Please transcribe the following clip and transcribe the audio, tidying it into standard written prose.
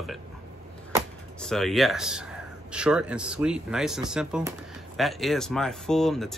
It. So yes, short and sweet, nice and simple. That is my full